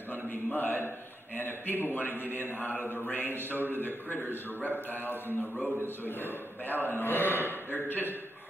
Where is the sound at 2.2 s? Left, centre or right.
Right.